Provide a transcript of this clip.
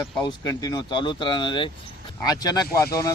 पाऊस कंटिन्यू चालूच राहणार आहे. अचानक वातावरणात.